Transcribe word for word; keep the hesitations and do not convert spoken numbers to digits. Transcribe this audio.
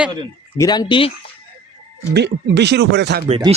Guarantee বিশের উপরে থাকবে এটা।